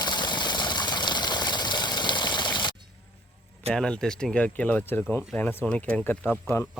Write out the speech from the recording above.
Panel டெஸ்டிங்காக கீழே வச்சுருக்கோம். Panasonic anchor TOPCon.